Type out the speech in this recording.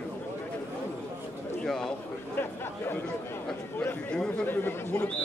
Ja, auch. Die Jünger.